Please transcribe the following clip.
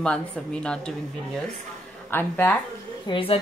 Months of me not doing videos. I'm back. Here's a